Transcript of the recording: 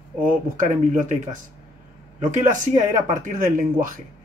O buscar en bibliotecas. Lo que él hacía era partir del lenguaje.